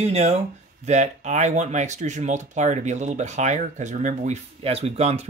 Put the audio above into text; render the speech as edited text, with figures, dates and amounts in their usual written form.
You know that I want my extrusion multiplier to be a little bit higher because remember, as we've gone through